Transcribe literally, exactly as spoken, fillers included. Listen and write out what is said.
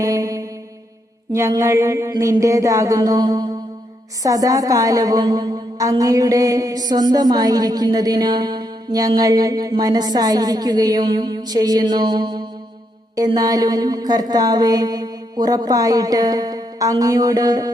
ഞങ്ങൾ നിന്റേതാകുന്നു. സദാകാലവും അങ്ങയുടെ സ്വന്തമായിരിക്കുന്നതിന് ഞങ്ങൾ മനസ്സായിരിക്കുകയും ചെയ്യുന്നു. എന്നാലും കർത്താവെ, ഉറപ്പായിട്ട് അങ്ങയോട്.